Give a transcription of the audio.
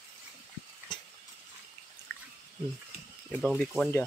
Ibrang bikuan dia.